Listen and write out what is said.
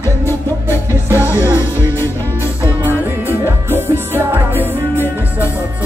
Ten mu to pekne zdá. Jej mlyny na mne pomaly, ako by sa, aj keď niekedy sa chlapcom.